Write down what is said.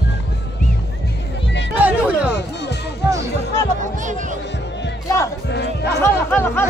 Ya, jala, jala, jala.